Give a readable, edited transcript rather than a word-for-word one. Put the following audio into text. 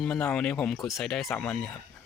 มะนาวนี่ผมขุดใช้ได้3วันครับ